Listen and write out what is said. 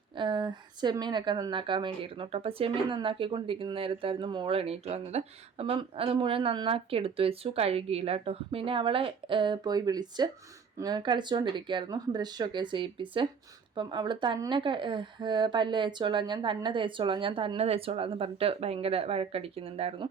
ചെമ്മീനൊക്കെ നന്നാക്കാൻ വേണ്ടിയിരുന്നു കേട്ടോ. അപ്പോൾ ചെമ്മീൻ നന്നാക്കിക്കൊണ്ടിരിക്കുന്ന നേരത്തായിരുന്നു മോൾ എണീറ്റ് വന്നത്. അപ്പം അത് മുഴുവൻ നന്നാക്കി എടുത്തു വെച്ചു, കഴുകിയില്ല കേട്ടോ. പിന്നെ അവളെ പോയി വിളിച്ച് കളിച്ചുകൊണ്ടിരിക്കുകയായിരുന്നു, ബ്രഷൊക്കെ ചെയ്യിപ്പിച്ച്. അപ്പം അവൾ തന്നെ പല്ല് തേച്ചോളാം, ഞാൻ തന്നെ തേച്ചോളാം, ഞാൻ തന്നെ തേച്ചോളാം എന്ന് പറഞ്ഞിട്ട് ഭയങ്കര വഴക്കടിക്കുന്നുണ്ടായിരുന്നു.